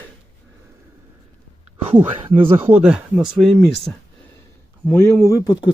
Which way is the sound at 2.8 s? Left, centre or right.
Centre.